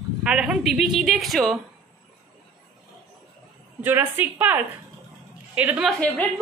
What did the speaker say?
আর এখন টিভি কি দেখছো? জুরাসিক পার্ক, এটা তোমার ফেভারিট?